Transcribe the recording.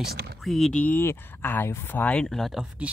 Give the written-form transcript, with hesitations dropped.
Widih, I find a lot of this.